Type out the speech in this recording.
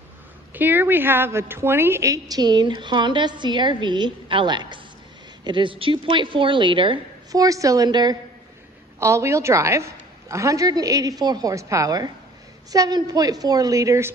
Here we have a 2018 Honda CR-V LX. It is 2.4 liter, 4-cylinder, all-wheel drive, 184 horsepower, 7.4 liters.